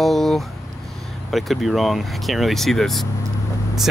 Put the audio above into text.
But I could be wrong. I can't really see those.